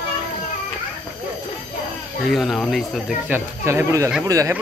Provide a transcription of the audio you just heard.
ହେଇଗନା, ଅନେଇଛି ତ ଦେଖ, ଚାଲ, ଚାଲ, ହେପଟୁ ଚାଲ, ହେପଟୁ ଚାଲ, ହେପଟୁ।